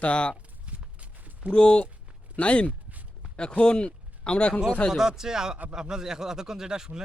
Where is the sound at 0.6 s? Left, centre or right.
Right.